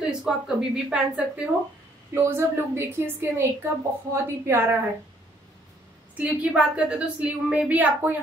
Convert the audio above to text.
तो इसको आप कभी भी पहन सकते हो। Close up look देखिए इसके नेक का, बहुत ही प्यारा है। स्लीव की बात करते हैं तो स्लीव में भी आपको।